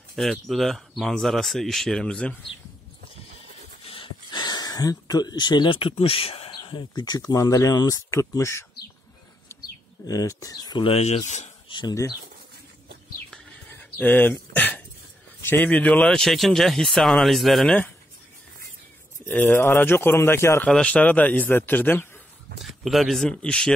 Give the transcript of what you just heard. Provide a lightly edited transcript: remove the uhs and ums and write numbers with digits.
Evet, bu da manzarası iş yerimizin. Şeyler tutmuş. Küçük mandalinamız tutmuş. Evet, sulayacağız şimdi. Videoları çekince hisse analizlerini aracı kurumdaki arkadaşlara da izlettirdim. Bu da bizim iş yeri.